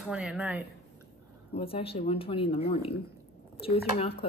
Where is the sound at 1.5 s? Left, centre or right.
Centre.